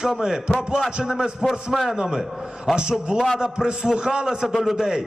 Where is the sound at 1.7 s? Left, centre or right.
Centre.